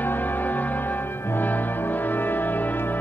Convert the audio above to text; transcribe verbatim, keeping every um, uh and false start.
(no speech)